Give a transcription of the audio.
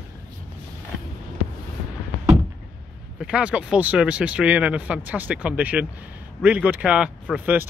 The car's got full service history and in a fantastic condition. Really good car for a first